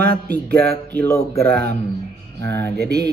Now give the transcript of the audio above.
3 kg. Nah, jadi